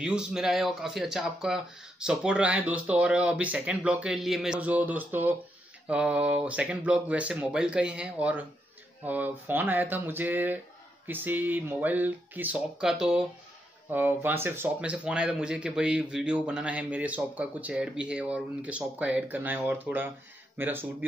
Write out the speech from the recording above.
Views मेरा है और काफ़ी अच्छा आपका सपोर्ट रहा है दोस्तों। और अभी सेकंड ब्लॉग के लिए मैं जो दोस्तों सेकंड ब्लॉग वैसे मोबाइल का ही है और फ़ोन आया था मुझे किसी मोबाइल की शॉप का, तो वहाँ से शॉप में से फ़ोन आया था मुझे कि भाई वीडियो बनाना है, मेरे शॉप का कुछ ऐड भी है और उनके शॉप का ऐड करना है और थोड़ा मेरा सूट भी।